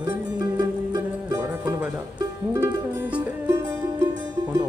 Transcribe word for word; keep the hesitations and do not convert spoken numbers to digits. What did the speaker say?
Agora é quando vai dar muitas vezes. Quando